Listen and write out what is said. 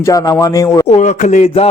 नावाने ओळखले जात.